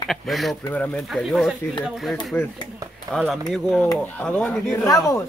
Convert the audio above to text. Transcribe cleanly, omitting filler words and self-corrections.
Bueno, primeramente a Dios y después pues al amigo Adonis Ramos.